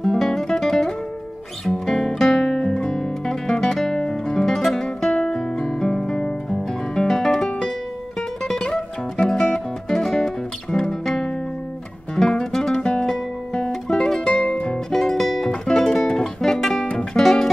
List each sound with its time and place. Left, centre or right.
0.0 s music: centre
2.0 s guitar: centre
4.8 s guitar: left
9.2 s music: left
14.2 s music: left
14.9 s music: centre